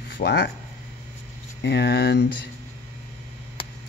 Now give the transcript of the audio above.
Flat. And